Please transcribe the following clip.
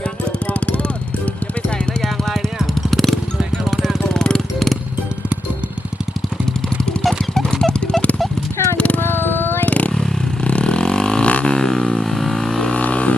ยางมันบอกโคตรอย่าไปใส่นะยางลายเนี่ย ใส่แค่ล้อหน้าก็พอ ห่าวจังเลย